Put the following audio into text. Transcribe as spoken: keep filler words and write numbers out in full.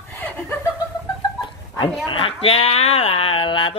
Thật ra là là.